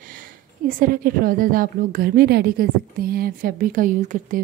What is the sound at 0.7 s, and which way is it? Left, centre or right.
A woman's voice, right.